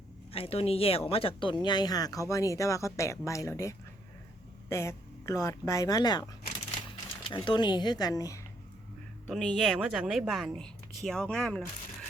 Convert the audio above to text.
ไอ้ตัวนี้แยกออกมาจากต้นใหญ่หากเขาว่านี่แต่ว่าเขาแตกใบแล้วเด้ แตกหลอดใบมาแล้ว อันตัวนี้คือกันนี่ ตัวนี้แยกมาจากในบ้านนี่เขียวงามแล้ว